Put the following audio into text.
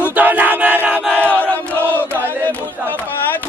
तो नाम राम और हम लोग आले मुस्तफा।